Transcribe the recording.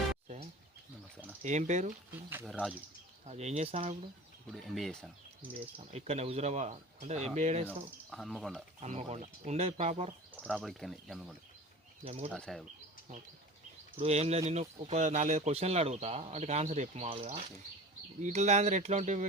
నమస్తే అన్న. ఏం పేరు? నా పేరు రాజు. అది ఏం చేస్తాను ఇప్పుడు? ఇప్పుడు ఎంబీఏ చేస్తాను. ఎంబీఏ చేస్తాను. ఇక్కడ హుజురాబాద్ అంటే ఎంబీఏ చేస్తావు? హన్మకొండ. హన్మకొండ. ఉండేది ప్రాపర్? ప్రాపర్ ఇక్కడనే జమ్మికుంట. జమ్మికుంట. సాహెబ్. ఓకే. ఇప్పుడు ఏం లేదు, నిన్ను ఒక నాలుగైదు క్వశ్చన్లు అడుగుతా, వాటికి ఆన్సర్ చెప్పు. మామూలుగా వీటిలో ఆన్సర్ ఎట్లా ఉంటే.